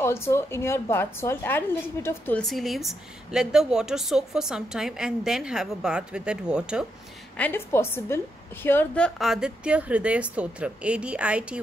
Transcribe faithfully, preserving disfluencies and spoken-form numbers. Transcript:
Also, in your bath salt, add a little bit of tulsi leaves. Let the water soak for some time and then have a bath with that water. And if possible, hear the Aditya Hridaya Stotram, A D I T.